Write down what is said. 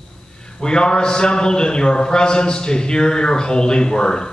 We are assembled in your presence to hear your holy word.